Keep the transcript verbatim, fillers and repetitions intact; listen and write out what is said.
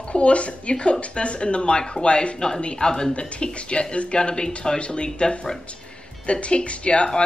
Of course, you cooked this in the microwave, not in the oven. The texture is gonna be totally different. The texture, I